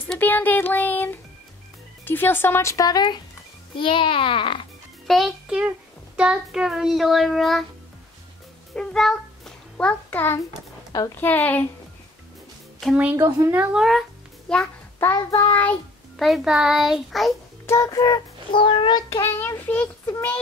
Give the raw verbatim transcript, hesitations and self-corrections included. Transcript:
The Band-Aid, Lane. Do you feel so much better? Yeah. Thank you, Doctor Laura. You're wel- welcome. Okay. Can Lane go home now, Laura? Yeah. Bye-bye. Bye-bye. Hi, Doctor Laura. Can you fix me?